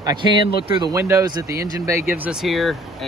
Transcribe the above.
I can look through the windows that the engine bay gives us here.